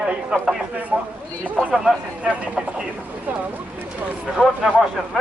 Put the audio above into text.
Їх записуємо, і буде в нас системний підхід. Жодне ваше звернення.